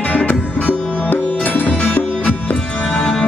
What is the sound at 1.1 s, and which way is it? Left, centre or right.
Music, left.